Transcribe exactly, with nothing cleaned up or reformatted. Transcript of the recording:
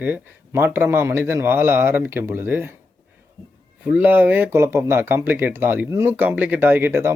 மாற்றமாக மனிதன் வாழ ஆரம்பிக்கும் பொழுது ஃபுல்லாகவே குழப்பம் தான், காம்ப்ளிகேட் தான். அது இன்னும் காம்ப்ளிகேட் ஆகிக்கிட்டே தான்.